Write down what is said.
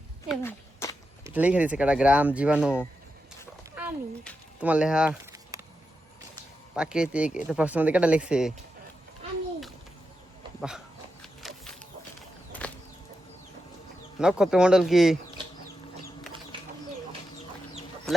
এটা লিখে দিছে কেটা? গ্রাম জীবাণু। আমি। তোমার লেখা প্রাকৃতিক, এটা প্রশ্ন মধ্যে কেটা লিখছে? আমি। বাহ। নক্ষত্রমণ্ডল কি?